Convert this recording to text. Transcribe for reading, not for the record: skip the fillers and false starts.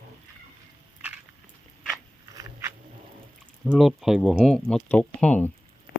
รถไผบ่ฮู้มาตกฮ่อง